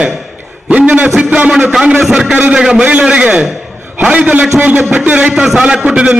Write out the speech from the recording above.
ಹಿಂದಿನ ಸಿದ್ದರಾಮಯ್ಯ ಕಾಂಗ್ರೆಸ್ ಸರ್ಕಾರದಾಗ ಮಹಿಳೆಯರಿಗೆ 5 ಲಕ್ಷವರೆಗೂ ಬಡ್ಡಿ ರಹಿತ ಸಾಲ ಕೊಟ್ಟಿದೆ.